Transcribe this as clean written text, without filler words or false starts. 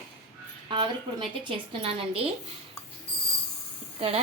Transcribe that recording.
ఆవిరి కుడుము అయితే చేస్తున్నానండి. ఇక్కడ.